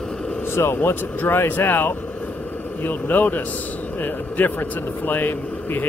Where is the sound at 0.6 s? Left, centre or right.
Left.